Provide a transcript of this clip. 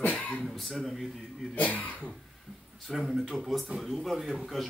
Digne u 7, idi unutra. S vremenom je to postalo ljubav, iako kažem,